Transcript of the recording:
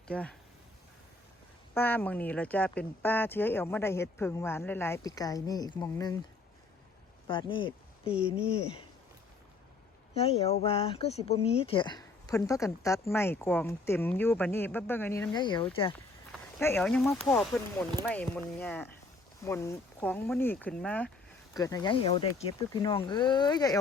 จ้ะ ป่าหม่องนี้ละจ้าเป็นป่าที่ยายแอ๋วมาได้เห็ดเผิ้งหวานหลายๆ ปีกายนี่อีกหม่องหนึ่ง บาดนี้ปีนี้ ยายแอ๋วว่าก็สิบ่มีเถอะเพิ่นพากันตัดไม้กองเต็มอยู่บัดนี้เบิ่งอันนี้นำยายแอ๋วจ้ะ ยายแอ๋วยังมาพ้อเพิ่นหมุนไม้หมุนหญ้า หมุนของมื้อนี้ขึ้นมา เกิดให้ยายแอ๋วได้เก็บอยู่พี่น้องเอ้ยยายแอ๋ว